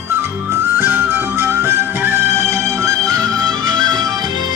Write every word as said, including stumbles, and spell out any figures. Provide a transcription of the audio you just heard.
(no speech)